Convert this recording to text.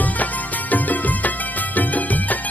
(no speech)